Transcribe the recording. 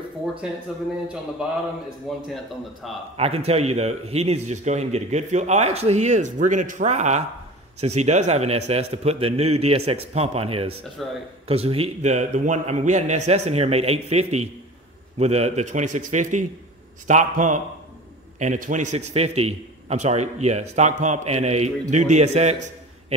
4/10 of an inch on the bottom is 1/10 on the top. I can tell you though, he needs to just go ahead and get a good fuel. Oh, actually he is. We're gonna try, since he does have an SS, to put the new DSX pump on his. That's right. Because the one, I mean, we had an SS in here made 850 with the 2650 stock pump and a 2650. I'm sorry, yeah, stock pump and a new DSX.